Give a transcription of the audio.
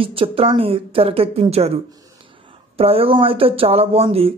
చిత్రాన్ని తెరకెక్కించారు. ప్రయోగం అయితే చాలా బాగుంది.